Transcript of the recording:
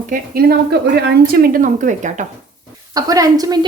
Okay, ഇനി നമുക്ക് ഒരു 5 മിനിറ്റ് നമുക്ക് വെക്കാം കേട്ടോ. അപ്പോൾ ഒരു 5 മിനിറ്റ്.